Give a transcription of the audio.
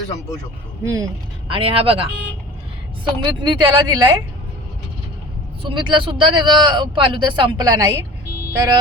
संपवू शकतो. आणि हा बघा, सुमितनी त्याला दिलाय. सुमितला सुद्धा त्याचा फालुदा संपला नाही तर.